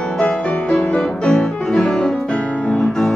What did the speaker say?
(no speech)